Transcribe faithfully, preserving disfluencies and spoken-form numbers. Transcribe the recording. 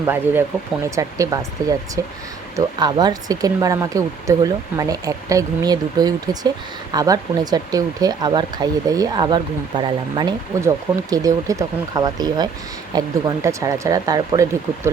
বাজে দেখো পৌনে চারটে বাজতে যাচ্ছে। তো আবার সেকেন্ডবার আমাকে উঠতে হলো, মানে একটায় ঘুমিয়ে দুটোই উঠেছে, আবার পৌনে চারটে উঠে আবার খাইয়ে দাইয়ে আবার ঘুম পাড়ালাম। মানে ও যখন কেঁদে ওঠে তখন খাওয়াতেই হয়, এক দু ঘন্টা ছাড়া ছাড়া। তারপরে ঢেকুর।